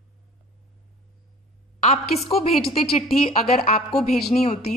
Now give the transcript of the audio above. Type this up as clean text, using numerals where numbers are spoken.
आप किसको भेजते चिट्ठी अगर आपको भेजनी होती?